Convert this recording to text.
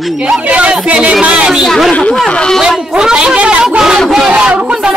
Selemani. We mukobwa, ingenda. Urukundo.